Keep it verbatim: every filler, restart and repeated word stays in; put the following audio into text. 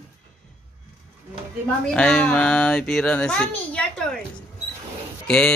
Di mami na. Ay, may pira na si Mommy, your turn. Okay.